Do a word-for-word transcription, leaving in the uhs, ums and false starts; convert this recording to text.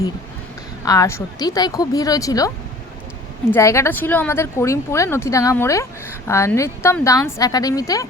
ভিড়। আর সত্যিই তাই খুব ভিড় হয়েছিল। জায়গাটা ছিল আমাদের করিমপুরে নতিডাঙ্গা মোড়ে নৃত্যম ডান্স একাডেমিতে।